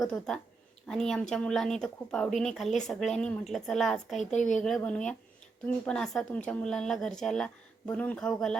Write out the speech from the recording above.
होता आणि आमच्या मुलांनी तर खूप आवडीने खाल्ले सगळ्यांनी. म्हटलं चला आज काहीतरी वेगळं बनवूया. तुम्ही पण असा तुमच्या मुलांना घरच्याला बनवून खाऊ घाला.